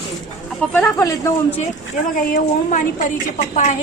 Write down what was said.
पप्पा दाखवलेत ना ओमचे. हे बघा, हे ओम आणि परीचे पप्पा आहे.